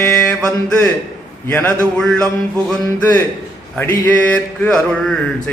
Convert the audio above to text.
வந்து எனது உள்ளம் புகுந்து அடியேற்கு அருள்.